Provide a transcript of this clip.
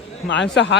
माणसं हा.